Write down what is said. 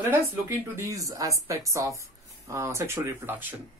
Let us look into these aspects of sexual reproduction.